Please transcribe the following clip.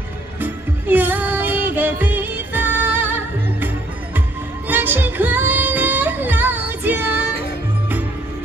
有一个地方，那是快乐老家。